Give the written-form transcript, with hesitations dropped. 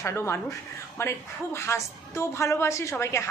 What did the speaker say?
মানুষ, মানে খুব হাসতেও ভালোবাসে, সবাইকে।